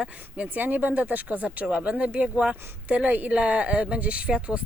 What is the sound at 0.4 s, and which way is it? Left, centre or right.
Speech, right.